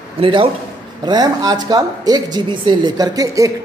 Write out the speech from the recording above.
Any doubt? RAM आजकल 1 GB से लेकर के 1।